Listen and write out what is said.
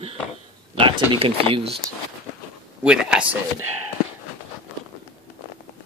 Not to be confused with acid.